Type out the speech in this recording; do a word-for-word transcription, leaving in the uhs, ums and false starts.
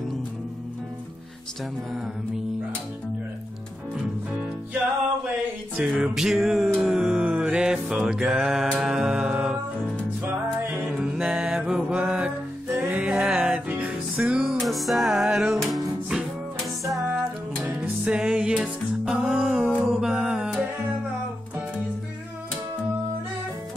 Stand by me. Right, you're ready. You're way too beautiful, girl. Trying Never work. They had you suicidal. Suicidal. When you say it's over.